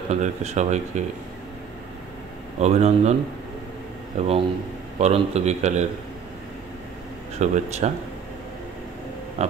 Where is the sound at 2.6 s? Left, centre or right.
Right.